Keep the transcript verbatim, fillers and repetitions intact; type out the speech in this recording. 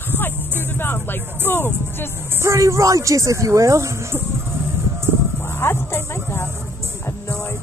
Cuts through the mountain, like boom, just pretty righteous, if you will. Wow. How did they make that? I have no idea.